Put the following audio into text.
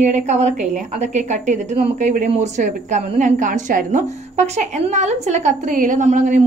കവറൊക്കെ ഇല്ലേ, അതൊക്കെ കട്ട് ചെയ്തിട്ട് നമുക്ക് ഇവിടെ മുറിച്ച് വെക്കാമെന്ന് ഞാൻ കാണിച്ചായിരുന്നു. പക്ഷെ എന്നാലും ചില കത്രികയിൽ നമ്മളങ്ങനെ